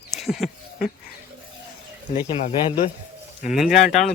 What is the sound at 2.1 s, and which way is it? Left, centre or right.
Speech, left.